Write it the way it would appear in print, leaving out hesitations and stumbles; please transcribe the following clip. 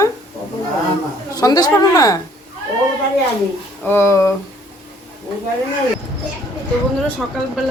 সন্দেশ পারো না? ও। তো বন্ধুরা, সকালবেলা।